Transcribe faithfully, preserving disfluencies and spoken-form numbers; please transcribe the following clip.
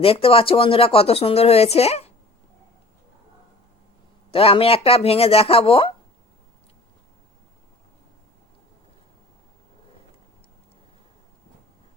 দেখতে পাচ্ছ বন্ধুরা কত সুন্দর হয়েছে। তো আমি একটা ভেঙে দেখাবো।